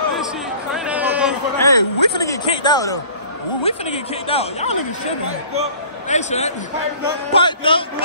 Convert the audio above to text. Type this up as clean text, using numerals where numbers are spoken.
This shit crazy. Hey, we finna get kicked out though. We finna get kicked out. Y'all niggas tripping. They shit. Piped up. Piped up.